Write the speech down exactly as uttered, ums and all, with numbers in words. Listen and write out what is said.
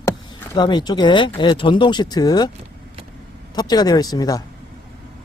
그 다음에 이쪽에 예, 전동 시트 탑재가 되어 있습니다.